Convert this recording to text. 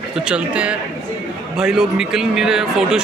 तो चलते हैं, भाई लोग निकल नहीं रहे, फोटो।